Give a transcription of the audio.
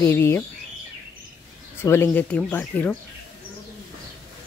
தேவியையும் சிவலிங்கத்தையும் பார்க்கிறோம்.